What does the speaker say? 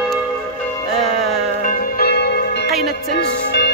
لقينا الثلج.